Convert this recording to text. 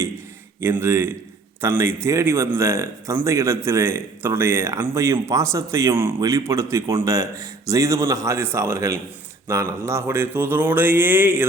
என்று தன்னை தேடி வந்த தந்தையிடத்திலே தன்னுடைய அன்பையும் பாசத்தையும் வெளிப்படுத்தி கொண்ட ஸைத் இப்னு ஹாரிஸா அவர்கள், நான் அல்லாஹுடைய தூதரோடையே.